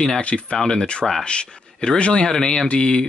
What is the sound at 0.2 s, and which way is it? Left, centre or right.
Speech, left.